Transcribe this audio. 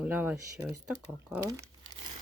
Замовляла ще ось така кава.